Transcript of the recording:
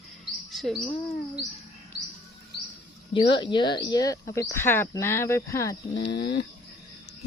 สวยมาก เยอะเยอะเยอะ เอาไปผัดนะ เอาไปผัดนะ